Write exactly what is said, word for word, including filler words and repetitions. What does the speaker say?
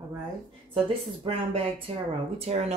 All right. So this is Brown Bag Tarot. We tarot.